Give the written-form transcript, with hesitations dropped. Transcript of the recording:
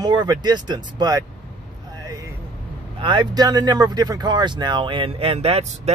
More of a distance, but I've done a number of different cars now, and that's